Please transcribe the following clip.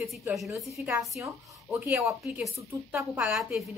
Ti klòch de notifikasyon, ok, w ap klike sou tout tan pou pa rate videyo.